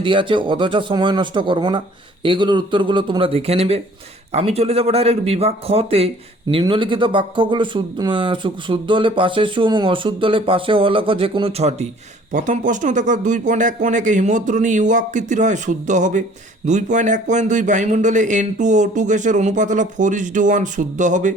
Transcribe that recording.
দেওয়া আছে, অযথা সময় নষ্ট করবো না, এগুলোর উত্তরগুলো তোমরা দেখে নেবে। আমি চলে যাবো ডাইরেক্ট বিভাগ খতে। নিম্নলিখিত বাক্যগুলো শুদ্ধ হলে পাশে সু এবং অশুদ্ধ হলে পাশে অলেখ যে কোনো ছটি। প্রথম প্রশ্ন দেখো, 2.1.1 হিমদ্রোণী ইউ আকৃতির হয়, শুদ্ধ হবে। 2.1.2 বায়ুমণ্ডলে N2 O2 গ্যাসের অনুপাত হলো 4:1, শুদ্ধ হবে।